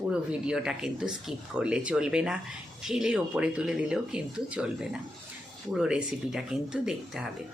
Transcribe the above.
পুরো ভিডিওটা কিন্তু স্কিপ করলে চলবে না, ঠেলে ওপরে তুলে দিলেও কিন্তু চলবে না, পুরো রেসিপিটা কিন্তু দেখতে হবে।